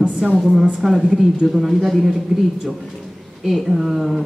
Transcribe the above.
Passiamo con una scala di grigio, tonalità di nero e grigio e